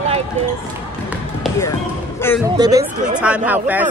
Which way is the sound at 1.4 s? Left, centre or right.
Centre.